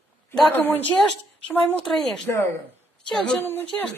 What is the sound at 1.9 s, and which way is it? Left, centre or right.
Speech, centre.